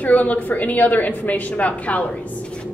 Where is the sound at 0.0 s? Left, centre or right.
Left.